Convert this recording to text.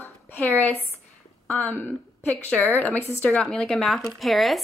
Paris picture that my sister got me, like a map of Paris.